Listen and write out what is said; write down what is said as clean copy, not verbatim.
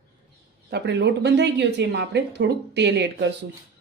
તો આપણે લોટ બંધાઈ ગયો છે, એમાં આપણે થોડુંક તેલ એડ કરશું.